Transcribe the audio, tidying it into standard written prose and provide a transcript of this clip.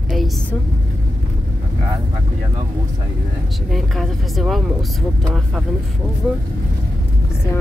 É isso. Pra casa, vai cuidar do almoço aí, né? Chegar em casa fazer o almoço. Vou botar uma fava no fogo. Fazer